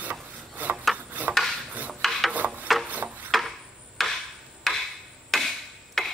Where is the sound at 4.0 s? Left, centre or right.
Centre.